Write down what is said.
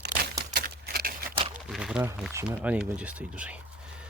Dobra, lecimy. A niech będzie z tej dużej.